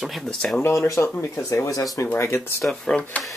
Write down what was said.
Don't have the sound on or something, because they always ask me where I get the stuff from.